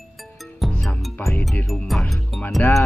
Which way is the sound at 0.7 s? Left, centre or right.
Centre.